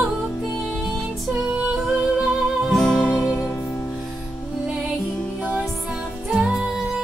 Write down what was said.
Into life, laying yourself down.